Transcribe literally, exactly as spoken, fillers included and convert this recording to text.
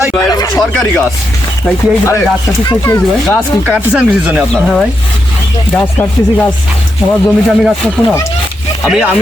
ভাই, এটা সরকারি গাছ। ভাই, কি হয়েছে ভাই? গাছ কাটতেছে, কি হয়েছে ভাই? গাছ কাটতেছেন কিসের জন্য আপনারা? হ্যাঁ ভাই, গাছ কাটতেছি, গাছ আমার জমিতে আমি গাছ কাটবো না? আমি আমি।